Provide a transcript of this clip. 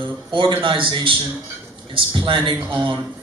The organization is planning on